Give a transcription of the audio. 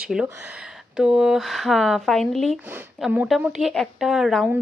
ছিল। তো হ্যাঁ, ফাইনালি মোটামুটি একটা রাউন্ড।